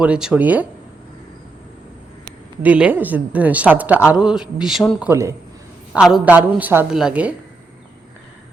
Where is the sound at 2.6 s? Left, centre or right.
Centre.